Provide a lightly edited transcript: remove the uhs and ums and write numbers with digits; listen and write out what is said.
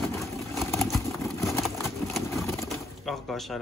Oh gosh, I